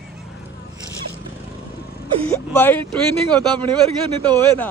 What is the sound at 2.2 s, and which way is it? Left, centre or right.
Speech, centre.